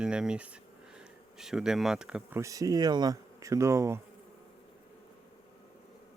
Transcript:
Місце. Всюди матка просіяла чудово.